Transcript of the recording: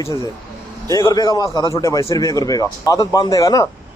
पीछे से। 1 रुपये का मांस खाता छोटे भाई, सिर्फ 1 रुपये का। आदत बांध देगा ना।